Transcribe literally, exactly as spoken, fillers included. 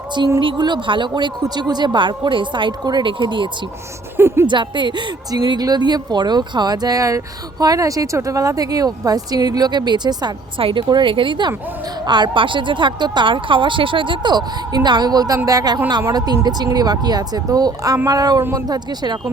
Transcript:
চিংড়িগুলো ভালো করে খুঁচে খুঁচে বার করে সাইড করে রেখে দিয়েছি, যাতে চিংড়িগুলো দিয়ে পরেও খাওয়া যায়। আর হয় না, সেই ছোটোবেলা থেকেই অভ্যাস, চিংড়িগুলোকে বেছে সাইডে করে রেখে দিতাম, আর পাশে যে থাকতো তার খাওয়া শেষ হয়ে যেত, কিন্তু আমি বলতাম দেখ এখন আমারও তিনটে চিংড়ি বাকি আছে। তো আমার আর ওর মধ্যে আজকে সেরকম।